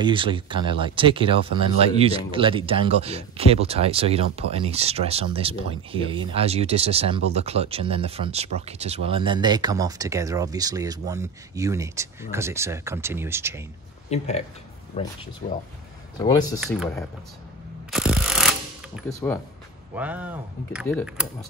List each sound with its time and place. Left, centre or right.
0.0 s speech: centre
14.1 s speech: centre
16.5 s speech: centre
17.9 s mechanisms: centre
20.0 s speech: centre